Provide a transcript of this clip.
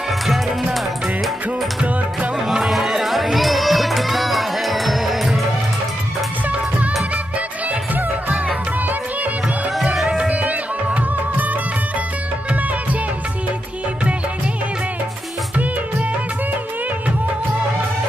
करना देखूं तो दम मेरा ये घुटता है। मैं जैसी थी पहले वैसी की वैसी हूँ।